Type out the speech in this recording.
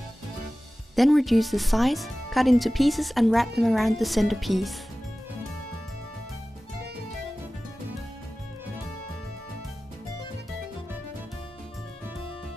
Then reduce the size, cut into pieces and wrap them around the centerpiece.